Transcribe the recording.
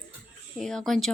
ఇక కొంచెం.